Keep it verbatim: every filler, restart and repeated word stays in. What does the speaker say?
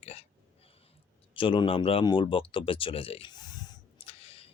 চলুন আমরা মূল বক্তব্যে চলে যাই।